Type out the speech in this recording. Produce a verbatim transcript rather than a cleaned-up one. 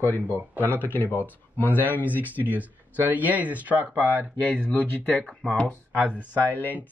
Recording, but we're not talking about Mount Zion Music Studios. So here is his trackpad, here is his Logitech mouse as a silent.